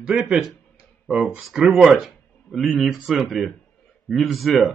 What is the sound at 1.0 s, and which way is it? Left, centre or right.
Speech, centre.